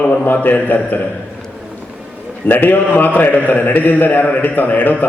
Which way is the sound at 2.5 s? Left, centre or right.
Left.